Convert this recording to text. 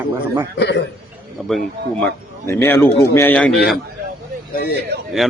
มาครับ มาเบิ่งคู่มัก ในแม่ลูก ลูกแม่อย่างดีครับ แม่